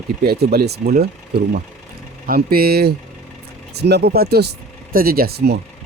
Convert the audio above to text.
PPS itu balik semula ke rumah. Hampir 90% terjejas semua.